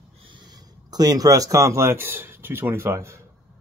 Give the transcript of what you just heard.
Clean press complex, 225.